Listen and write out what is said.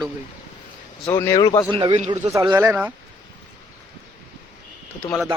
डोंगरी जो नेरूळपासून नवीन रूट जो चालू झाला आहे ना, तो तुम्हाला.